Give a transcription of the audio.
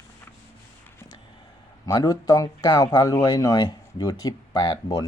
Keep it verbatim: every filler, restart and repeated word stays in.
มาดูตองเก้าพารวยหน่อยอยู่ที่ แปด บน